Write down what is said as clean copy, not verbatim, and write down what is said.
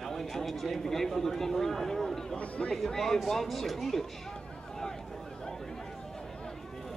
Now entering the game for the Thundering Herd, number 3, Yvonne Sekulic.